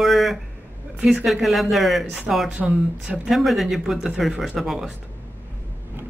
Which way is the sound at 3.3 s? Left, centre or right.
Centre.